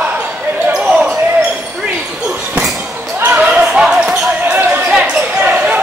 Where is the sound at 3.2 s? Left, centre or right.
Centre.